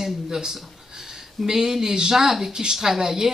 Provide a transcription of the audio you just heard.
De ça. Mais les gens avec qui je travaillais